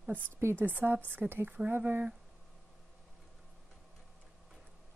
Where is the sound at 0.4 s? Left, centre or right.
Right.